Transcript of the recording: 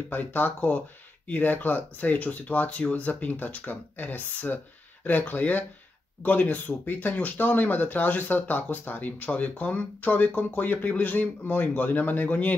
Pa i tako i rekla sljedeću situaciju za Pink.rs. Rekla je: godine su u pitanju, šta ona ima da traži sa tako starijim čovjekom, čovjekom koji je približniji mojim godinama nego njenim.